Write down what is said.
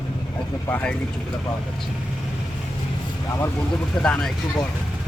একদম পাহাড়ি লিচুগুলো পাওয়া যাচ্ছে। আমার বন্ধু বলছে দানা একটু বড়।